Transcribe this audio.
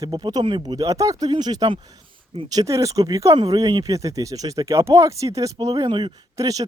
Бо потім не буде. А так то він щось там 4 з копійками, в районі 5 тисяч, щось таке. А по акції 3,5, 3.